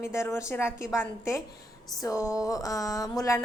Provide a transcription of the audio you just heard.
मी दरवर्षी राखी बांधते. सो मुलांना.